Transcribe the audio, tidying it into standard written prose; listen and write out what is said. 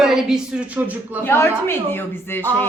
Böyle bir sürü çocukla falan. Yardım ediyor bize şey.